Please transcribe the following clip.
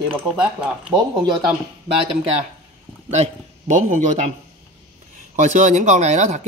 Chị và cô bác là 4 con voi tâm 300k. Đây, 4 con voi tâm. Hồi xưa những con này nói thật.